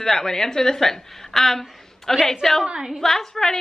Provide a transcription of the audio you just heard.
That one. Answer this one. Okay, so last Friday.